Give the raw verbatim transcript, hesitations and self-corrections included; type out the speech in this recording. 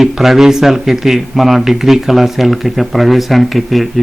ప్రవేశాలకైతే మన డిగ్రీ కళాశాలకైతే ప్రవేశానికైతే.